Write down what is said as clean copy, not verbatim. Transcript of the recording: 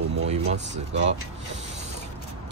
思いますが。